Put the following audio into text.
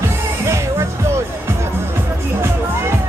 Hey, what you doing?